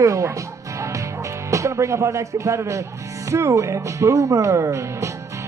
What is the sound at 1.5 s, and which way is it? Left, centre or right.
Speech, right.